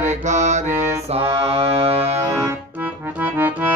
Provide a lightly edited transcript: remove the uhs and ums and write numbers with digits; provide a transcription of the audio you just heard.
रे गा रे सा।